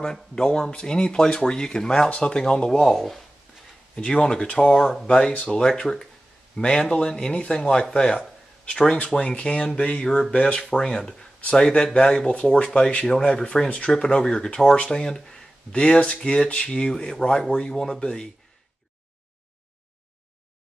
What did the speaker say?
Dorms, any place where you can mount something on the wall, and you own a guitar, bass, electric, mandolin, anything like that, String Swing can be your best friend. Save that valuable floor space. You don't have your friends tripping over your guitar stand. This gets you right where you want to be.